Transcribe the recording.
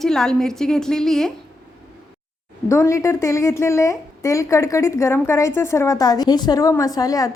लाल मिरची घेतलेली आहे. 2 लिटर तेल घेतलेलं आहे. तेल कडकडीत गरम करायचं सर्वात आधी. हे सर्व मसाले.